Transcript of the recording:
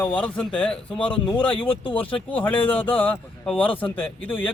ವಾರಸಂತೆ ಸುಮಾರು 150 ವರ್ಷಕ್ಕೂ ಹಳೆಯದಾದ ವಾರಸಂತೆ ಇದು.